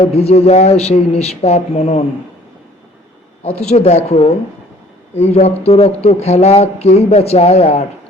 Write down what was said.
ভিজে যায় সেই নিষ্পাপ মনন। অথচ দেখো, এই রক্ত রক্ত খেলা কেই বা চায় আর।